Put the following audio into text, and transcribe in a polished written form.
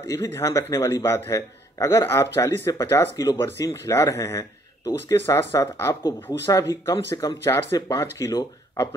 ये भी ध्यान रखने वाली बात है, अगर आप 40 से 50 किलो बरसीम खिला रहे हैं तो उसके साथ साथ आपको भूसा भी कम से कम 4 से 5 किलो